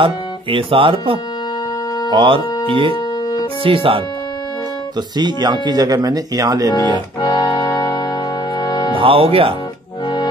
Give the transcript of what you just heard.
ए sharp और ये C sharp. तो सी यहाँ की जगह मैंने यहाँ ले लिया, धा हो गया।